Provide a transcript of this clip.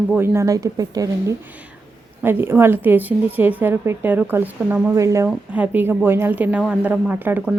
భోజనాలు అయితే పెట్టారండి. అది వాళ్ళు చేసింది చేశారు, పెట్టారు, కలుసుకున్నాము, వెళ్ళాము, హ్యాపీగా భోజనాలు తిన్నాము, అందరం మాట్లాడుకున్నాము.